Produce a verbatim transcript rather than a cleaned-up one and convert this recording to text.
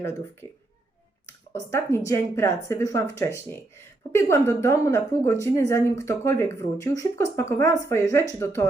Lodówki. W ostatni dzień pracy wyszłam wcześniej. Pobiegłam do domu na pół godziny, zanim ktokolwiek wrócił. Szybko spakowałam swoje rzeczy do torby.